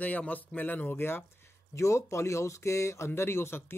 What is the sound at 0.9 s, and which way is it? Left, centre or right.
Speech, left.